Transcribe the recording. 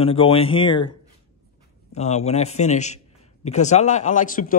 Gonna go in here when I finish, because I like souped